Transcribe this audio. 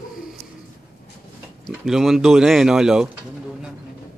Lumundo na eh, no, Lo? Lundo na.